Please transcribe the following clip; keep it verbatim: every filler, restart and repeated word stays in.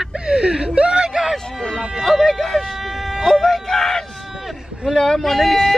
Oh my gosh! Oh my gosh! Oh my gosh! Wala mo na.